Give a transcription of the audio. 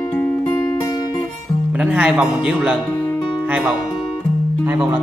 Mình đánh hai vòng mình chuyển một lần, hai vòng, hai vòng là.